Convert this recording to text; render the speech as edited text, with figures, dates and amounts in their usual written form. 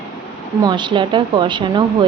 মশলাটা কষানো হয়ে।